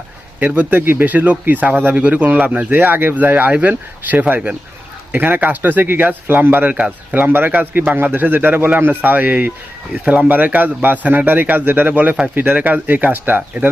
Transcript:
এরপর থেকে কি বেশি লোক কি চাপাচাপি করে কোনো লাভ নাই, যে আগে যাই আইবেন সে পাইবেন। এখানে কাজটা হচ্ছে কি কাজ, প্লাম্বারের কাজ। প্লাম্বারের কাজ কি বাংলাদেশে যেটারে বলে আপনার এই প্লাম্বারের কাজ বা স্যানিটারি কাজ যেটারে বলে পাইপ ফিটারের কাজ, এই কাজটা এটা।